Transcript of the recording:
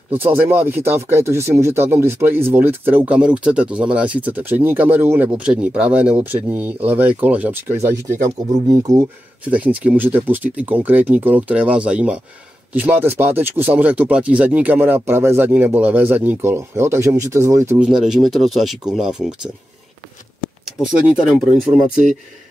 Docela zajímavá vychytávka je to, že si můžete na tom displeji i zvolit, kterou kameru chcete. To znamená, jestli chcete přední kameru, nebo přední pravé, nebo přední levé kolo. Že například, když zajíždíte někam k obrubníku, si technicky můžete pustit i konkrétní kolo, které vás zajímá. Když máte zpátečku, samozřejmě to platí zadní kamera, pravé zadní nebo levé zadní kolo. Jo, takže můžete zvolit různé režimy, to je docela šikovná funkce. Poslední tady pro informaci.